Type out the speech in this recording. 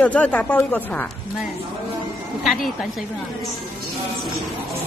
又走去打包呢個茶。唔係，要加啲滾水嘛。